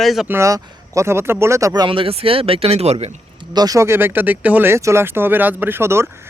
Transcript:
Price আপনারা কথাবার্তা বলে তারপর আমাদের কাছ থেকে বাইকটা নিতে পারবেন। দর্শক, এই বাইকটা দেখতে হলে চলে আসতে হবে রাজবাড়ী সদর।